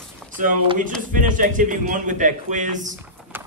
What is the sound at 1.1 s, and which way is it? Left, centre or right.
A man's voice, right.